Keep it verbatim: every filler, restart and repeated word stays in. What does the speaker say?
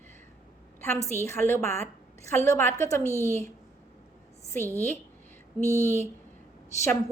ทำสี Color Blast Color Blast ก็จะมี สี มี แชมพู